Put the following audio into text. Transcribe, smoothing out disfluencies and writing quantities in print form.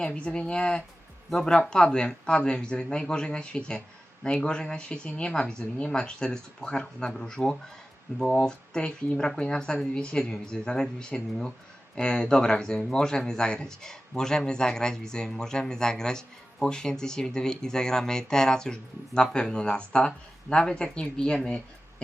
Widzowie, nie. Dobra, padłem, padłem, widzowie, najgorzej na świecie. Najgorzej na świecie, nie ma, widzowie, nie ma 400 pucharków na bruszu, bo w tej chwili brakuje nam zaledwie 7, widzowie, zaledwie 7. Dobra, widzowie, możemy zagrać. Możemy zagrać, widzowie, możemy zagrać. Poświęcę się, widzowie, i zagramy teraz już na pewno lasta. Nawet jak nie wbijemy.